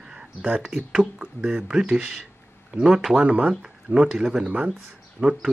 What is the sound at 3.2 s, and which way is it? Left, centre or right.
Mantra, right.